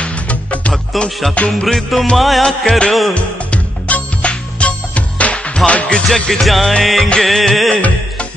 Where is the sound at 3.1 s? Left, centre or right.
Left.